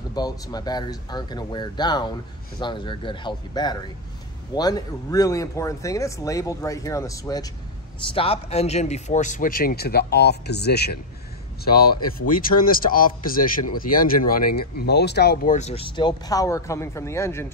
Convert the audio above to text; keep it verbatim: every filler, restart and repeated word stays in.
The boat, so my batteries aren't gonna wear down as long as they're a good, healthy battery. One really important thing, and it's labeled right here on the switch, stop engine before switching to the off position. So if we turn this to off position with the engine running, most outboards, there's still power coming from the engine.